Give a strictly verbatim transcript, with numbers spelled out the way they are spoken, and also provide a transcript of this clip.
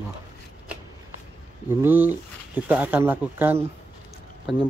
Ini kita akan lakukan penyemprotan.